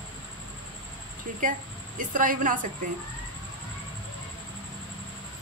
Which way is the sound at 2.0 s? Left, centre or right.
Right.